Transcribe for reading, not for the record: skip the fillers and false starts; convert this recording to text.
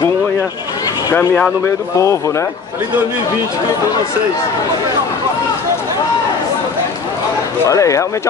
Vergonha caminhar no meio do povo, né? Feliz 2020 pra vocês. Olha aí, realmente.